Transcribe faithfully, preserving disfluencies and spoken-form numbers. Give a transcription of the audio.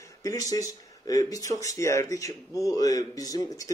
Bilirsiniz, biz çox istəyərdik bu bizim.